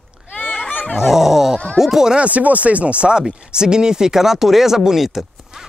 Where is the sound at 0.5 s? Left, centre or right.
Left.